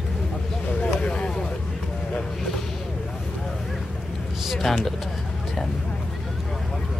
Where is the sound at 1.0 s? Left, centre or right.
Left.